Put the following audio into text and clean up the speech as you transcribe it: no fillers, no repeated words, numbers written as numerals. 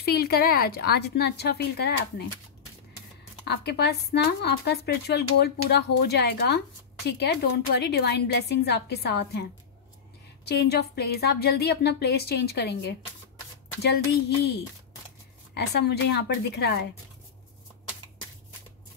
Feel करा है आज? आज इतना अच्छा फील करा है आपने? आपके पास ना आपका स्पिरिचुअल गोल पूरा हो जाएगा, ठीक है, don't worry, divine blessings आपके साथ हैं। Change of place, आप जल्दी अपना प्लेस चेंज करेंगे, जल्दी ही, ऐसा मुझे यहाँ पर दिख रहा है।